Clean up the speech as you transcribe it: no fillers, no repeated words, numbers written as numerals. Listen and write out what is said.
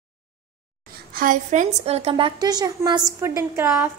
Hi friends, welcome back to Shahma's food and craft.